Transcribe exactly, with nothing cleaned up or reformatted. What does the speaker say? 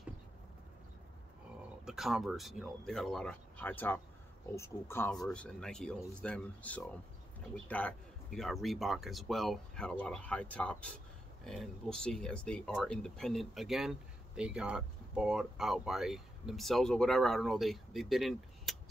Uh, the Converse, you know, they got a lot of high top, old school Converse, and Nike owns them. So, and with that, you got Reebok as well, had a lot of high tops, and we'll see as they are independent again. They got bought out by themselves or whatever. I don't know. They, they didn't.